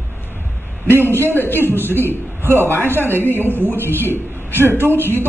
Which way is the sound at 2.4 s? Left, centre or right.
Right.